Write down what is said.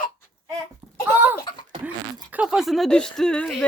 Kafasına düştü.